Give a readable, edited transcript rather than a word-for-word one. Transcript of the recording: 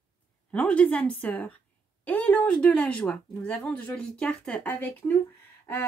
L'ange des âmes sœurs et l'ange de la joie. Nous avons de jolies cartes avec nous.